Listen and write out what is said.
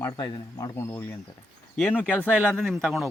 ಮಾಡ್ತಾಯಿದ್ದಾನೆ, ಮಾಡ್ಕೊಂಡು ಹೋಗಲಿ ಅಂತಾರೆ. ಏನು ಕೆಲಸ ಇಲ್ಲ ಅಂದರೆ ನಿಮ್ಗೆ ತಗೊಂಡು.